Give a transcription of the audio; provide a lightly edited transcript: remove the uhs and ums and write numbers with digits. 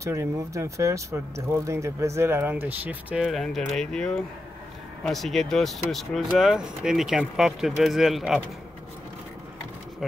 To remove them first for holding the bezel around the shifter and the radio. Once you get those two screws out, then you can pop the bezel up.